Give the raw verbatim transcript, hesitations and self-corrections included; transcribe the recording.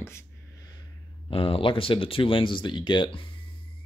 Uh, like I said, the two lenses that you get.